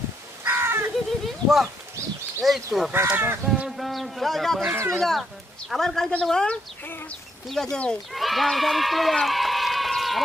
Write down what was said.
বাহ, এই তো। যা যা, তোর স্কুলে যা, আবার কালকে দেবো, হ্যাঁ? ঠিক আছে, যা যা, স্কুলে যা।